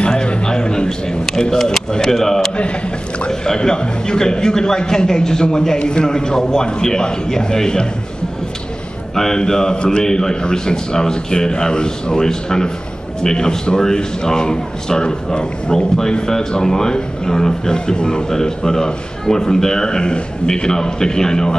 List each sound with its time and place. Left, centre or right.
0.5 s a sound: left
2.0 s a man's voice: centre
9.1 s a man's voice: centre